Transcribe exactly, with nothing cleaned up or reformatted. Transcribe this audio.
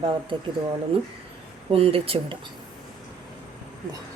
ഭാഗത്തേക്ക് ഇതുപോലൊന്ന് പൊന്തിച്ച് വിടാം.